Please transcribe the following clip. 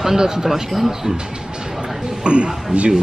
만두가 진짜 맛있게 생겼어. 이 집.